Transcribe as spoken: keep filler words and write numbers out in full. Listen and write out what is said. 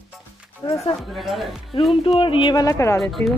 थोड़ा सा room tour ये वाला करा देती हूँ।